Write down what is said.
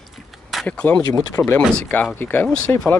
Reclamo de muito problema nesse carro aqui, cara. Eu não sei falar.